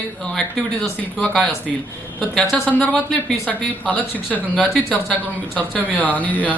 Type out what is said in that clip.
Activities असतील किंवा काय असतील, तर त्याच्या संदर्भातले फीसाठी पालक शिक्षक संघाची चर्चा करून चर्चा आणि.